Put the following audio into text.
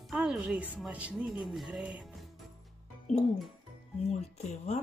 Ах же й смачний вінегрет. У мультиварці.